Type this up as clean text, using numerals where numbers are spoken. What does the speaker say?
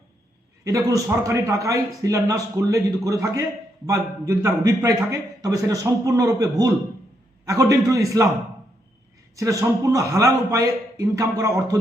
এটা কোনো সরকারি টাকায় শিলান্যাস করলে যদি করে থাকে বা যদি তার অভিপ্রায় থাকে, তবে সেটা সম্পূর্ণরূপে ভুল অ্যাকর্ডিং টু ইসলাম। সেটা সম্পূর্ণ হালাল উপায়ে ইনকাম করা অর্থ।